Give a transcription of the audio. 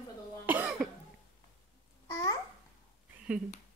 For the longest time.